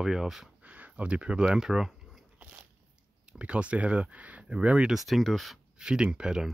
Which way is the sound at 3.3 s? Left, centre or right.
Centre.